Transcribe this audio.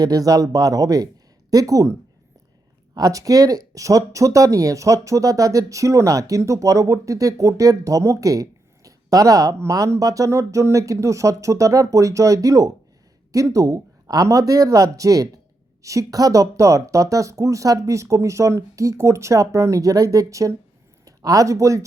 Result বার হবে। দেখুন, আজকের স্বচ্ছতা নিয়ে, স্বচ্ছতা তাদের ছিল না, কিন্তু পরবর্তীতে কোর্টের ধমকে তারা মান বাঁচানোর জন্য কিন্তু স্বচ্ছতাটার পরিচয় দিল। কিন্তু আমাদের রাজ্যের শিক্ষা দপ্তর তথা school service commission কি করছে আপনারা নিজেরাই দেখছেন। আজ বলছে।